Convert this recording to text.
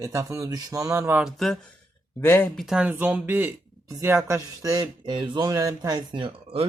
Etrafında düşmanlar vardı ve bir tane zombi bize yaklaşmıştı. Zombilerden bir tanesini.